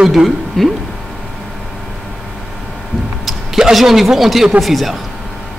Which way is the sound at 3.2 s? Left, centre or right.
Centre.